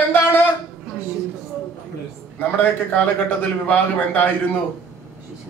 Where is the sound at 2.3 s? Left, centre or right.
Left.